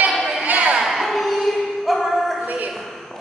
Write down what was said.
Over. Leave.